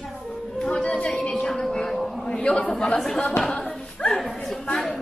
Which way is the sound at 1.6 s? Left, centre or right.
Centre.